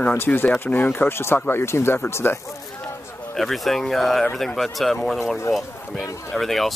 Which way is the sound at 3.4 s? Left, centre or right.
Centre.